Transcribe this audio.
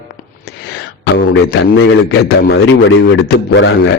அவனுடைய தன்மைகளுக்கு ஏற்ற மாதிரி வடிவெடுத்து போறாங்க.